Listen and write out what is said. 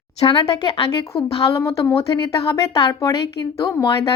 ছানাটাকে আগে খুব ভালো মতো মথে নিতে হবে, তারপরেই কিন্তু ময়দা।